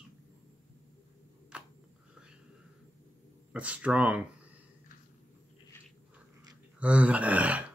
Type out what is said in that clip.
That's strong.